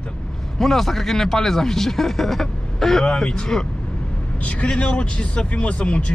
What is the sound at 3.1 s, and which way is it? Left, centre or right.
Speech, left.